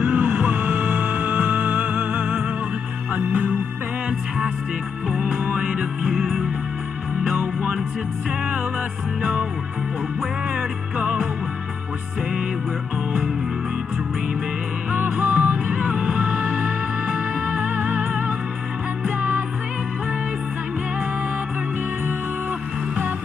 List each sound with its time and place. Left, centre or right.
0.0 s music: right
5.0 s music: centre
9.2 s music: right
10.5 s music: right
14.9 s music: right